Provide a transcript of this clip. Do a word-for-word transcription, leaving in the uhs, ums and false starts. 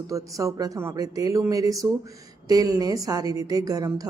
તો સૌપ્રથમ આપણે તેલ ઉમેરીશું. તેલને સારી રીતે ગરમ થવા.